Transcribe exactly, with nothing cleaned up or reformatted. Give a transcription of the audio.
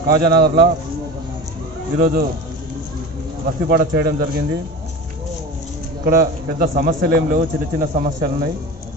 ఖాజానగర్లో ఈరోజు బస్తీపాడ చేయడం జరిగింది. ఇక్కడ పెద్ద సమస్యలు ఏం లేవు, చిన్న చిన్న సమస్యలు ఉన్నాయి.